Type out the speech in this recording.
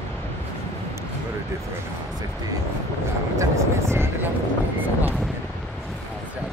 Very different. Safety. Macam di sini siap ada lampu solar ni. Siap.